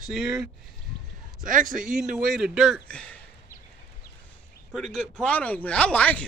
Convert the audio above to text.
See here? It's actually eating away the dirt. Pretty good product, man. I like it.